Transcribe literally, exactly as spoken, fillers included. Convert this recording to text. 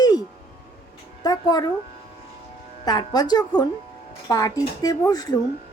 তা করো। তারপর যখন পা টিপতে বসলুম।